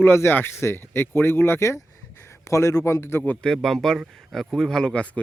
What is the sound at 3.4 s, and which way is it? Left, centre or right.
Speech, centre.